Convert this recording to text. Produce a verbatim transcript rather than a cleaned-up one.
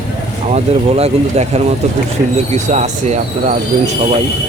আমাদের ভোলা কিন্তু দেখার মতো খুব সুন্দর কিছু আছে, আপনারা আসবেন সবাই।